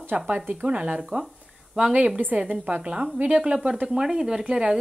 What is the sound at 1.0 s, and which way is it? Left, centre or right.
Speech, centre.